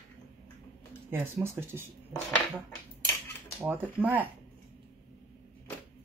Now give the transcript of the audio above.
Ja, es muss richtig, oder? Wartet mal.